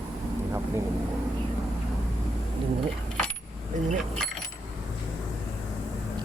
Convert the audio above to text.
นี่ครับดึง ดึงตรงนี้ ดึงตรงนี้